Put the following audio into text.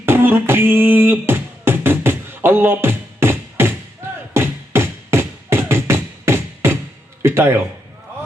അല്ലാ. ഇഷ്ടായോ?